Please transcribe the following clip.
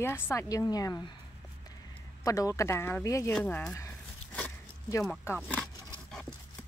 សាច់យើងញ៉ាំបដូលកដាលវាយើងយកមកកប់។